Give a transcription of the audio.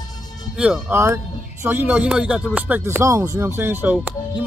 Yeah, all right. So you know, you got to respect the zones, you know what I'm saying? So you